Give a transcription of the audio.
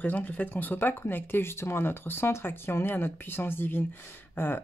Représente le fait qu'on ne soit pas connecté justement à notre centre, à qui on est, à notre puissance divine.